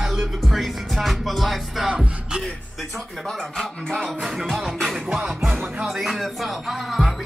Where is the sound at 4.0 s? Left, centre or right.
Centre.